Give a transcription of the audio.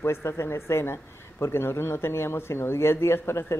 Puestas en escena, porque nosotros no teníamos sino 10 días para hacer.